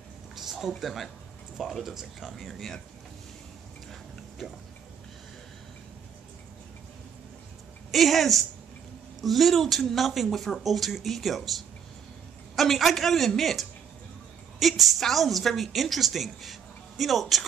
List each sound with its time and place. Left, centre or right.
0.4 s a woman's voice: centre
7.9 s a woman's voice: centre
12.5 s a woman's voice: centre